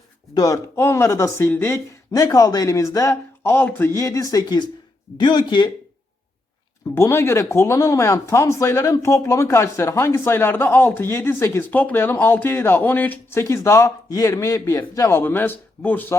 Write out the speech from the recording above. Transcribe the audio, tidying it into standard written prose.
4. Onları da sildik. Ne kaldı elimizde? 6, 7, 8. Diyor ki buna göre kullanılmayan tam sayıların toplamı kaçtır? Hangi sayılarda? 6, 7, 8. Toplayalım. 6, 7 daha 13, 8 daha 21. Cevabımız Bursa.